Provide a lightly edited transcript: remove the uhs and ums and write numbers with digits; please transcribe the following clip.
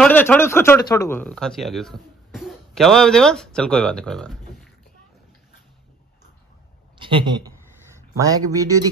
छोड़ दे, छोड़ उसको, छोड़ छोड़, खांसी आ गई उसको। क्या हुआ देवांश? चल कोई बात नहीं, कोई बात नहीं। माया की वीडियो।